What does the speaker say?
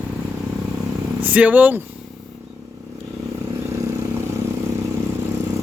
เสี่ยวง